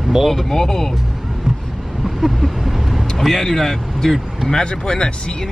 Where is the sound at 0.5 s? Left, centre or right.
Centre.